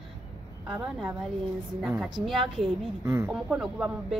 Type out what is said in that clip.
Abaana abalenzi nakati myaka 2, omukono guba mu.